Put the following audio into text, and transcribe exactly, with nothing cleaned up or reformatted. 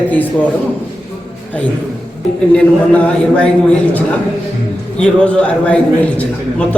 తీసుకోవడం అయింది. నేను మొన్న ఇరవై ఐదు వేలు ఇచ్చిన, ఈరోజు అరవై ఐదు వేలు ఇచ్చిన మొత్తం.